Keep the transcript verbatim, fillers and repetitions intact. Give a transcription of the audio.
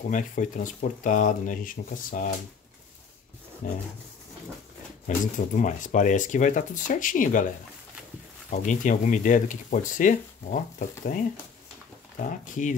Como é que foi transportado, né? A gente nunca sabe, né? Mas em tudo mais. Parece que vai estar tudo certinho, galera. Alguém tem alguma ideia do que que pode ser? Ó, tá, tá, tá aqui.